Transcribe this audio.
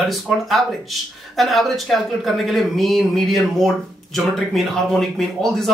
That is called average. And average calculate करने के लिए mean, median, mode, geometric mean, harmonic mean, all these